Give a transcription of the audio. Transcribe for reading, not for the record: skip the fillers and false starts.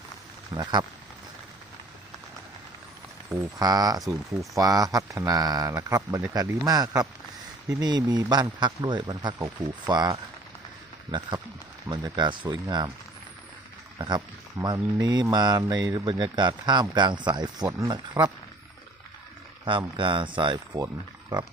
นะครับ ภูฟ้าศูนย์ภูฟ้าพัฒนานะครับ บรรยากาศดีมากครับ ที่นี่มีบ้านพักด้วยบ้านพักของภูฟ้า นะครับ บรรยากาศสวยงาม นะครับมันนี้มาในบรรยากาศท่ามกลางสายฝนนะครับ ท่ามกลางสายฝนครับ